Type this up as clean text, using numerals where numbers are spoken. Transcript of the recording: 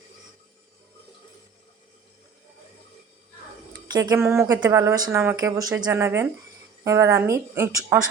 কে কে মোমো খেতে ভালোবাসেন আমাকে অবশ্যই জানাবেন। এবার আমি।